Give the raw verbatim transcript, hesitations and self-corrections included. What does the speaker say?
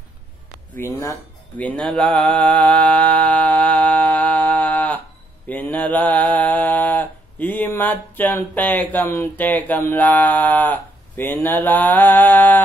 విన వినలా వినరా ఈ మచ్చన్ పేకం టేకంలా వినరా.